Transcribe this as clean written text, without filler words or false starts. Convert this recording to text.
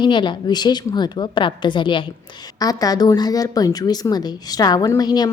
महिन्याला विशेष महत्त्व प्राप्त झाले आहे. आता 2025मध्ये श्रावण महिन्यामध्ये.